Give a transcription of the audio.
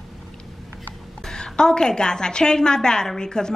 Okay, guys, I changed my battery because